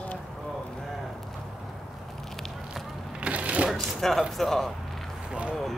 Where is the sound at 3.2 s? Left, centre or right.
Right.